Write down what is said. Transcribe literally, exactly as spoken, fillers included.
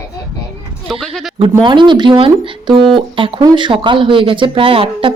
তোকে খেতে। Good morning everyone. তো এখন সকাল হয়ে গেছে প্রায় আটটা।